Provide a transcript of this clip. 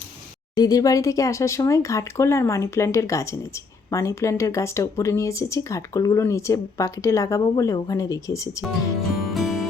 দিদির বাড়ি থেকে আসার সময় ঘাটকোল আর মানি প্ল্যান্টের গাছ এনেছি। মানি প্ল্যান্টের গাছটা উপরে নিয়ে এসেছি, ঘাটকোলগুলো নিচে বাকেটে লাগাবো বলে ওখানে রেখে এসেছি।